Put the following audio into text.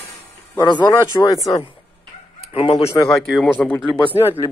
Разворачивается. На молочной гайке ее можно будет либо снять, либо